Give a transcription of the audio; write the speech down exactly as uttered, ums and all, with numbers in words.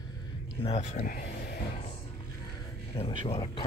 Nothing. Unless you want to.